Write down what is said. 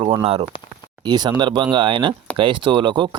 పాల్గొన్నారు. ఈ సందర్భంగా ఆయన క్రైస్తవులకు.